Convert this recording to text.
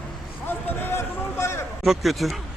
Hastaneye yakın olmayın. Çok kötü.